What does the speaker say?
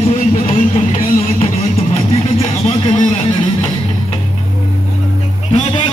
Wanda da wanda mu kyala wanda da wanda. Fati ta ce a baka ₦100. Ta ba.